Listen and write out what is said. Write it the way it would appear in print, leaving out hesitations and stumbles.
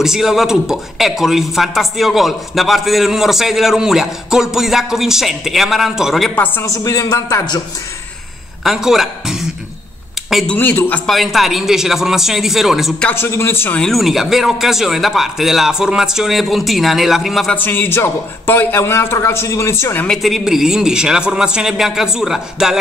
Siglato da Truppo, eccolo il fantastico gol da parte del numero 6 della Romulea, colpo di tacco vincente e Amarantoro che passano subito in vantaggio. Ancora e Dumitru a spaventare invece la formazione di Ferone sul calcio di punizione, l'unica vera occasione da parte della formazione pontina nella prima frazione di gioco. Poi è un altro calcio di punizione a mettere i brividi invece alla formazione biancazzurra dal